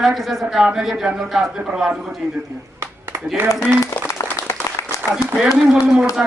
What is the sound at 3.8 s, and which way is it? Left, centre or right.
Applause, left.